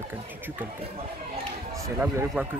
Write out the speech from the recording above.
Quelqu'un, tu tues quelqu'un. C'est là où vous allez voir que.